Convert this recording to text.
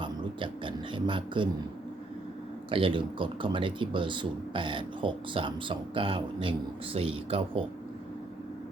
ความรู้จักกันให้มากขึ้น ก็อย่าลืมกดเข้ามาได้ที่เบอร์ 0863291496